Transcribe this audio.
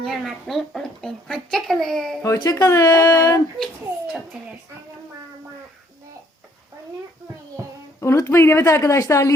Yorum atmayı unutmayın. Hoşçakalın. Hoşçakalın. Çok seviyoruz. Unutmayın. Unutmayın evet arkadaşlar.